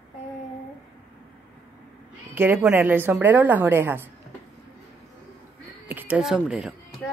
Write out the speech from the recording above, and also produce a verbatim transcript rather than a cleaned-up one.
¿Quieres ponerle el sombrero o las orejas? Aquí está el sombrero.